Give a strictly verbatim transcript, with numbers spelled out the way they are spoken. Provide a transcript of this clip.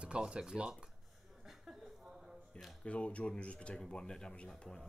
The Cortex lock. Yeah, because all Jordan would just be taking one net damage at that point.